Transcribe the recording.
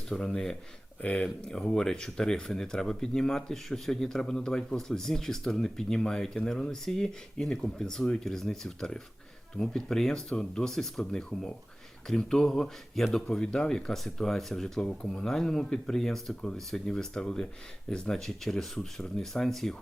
Сторони говорять, що тарифи не треба піднімати, що сьогодні треба надавати послуги, з іншої сторони піднімають енергоносії і не компенсують різницю в тарифах. Тому підприємство в досить складних умовах. Крім того, я доповідав, яка ситуація в житлово-комунальному підприємстві, коли сьогодні виставили, значить, через суд штрафні санкції.